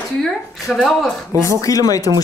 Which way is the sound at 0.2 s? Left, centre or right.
Centre.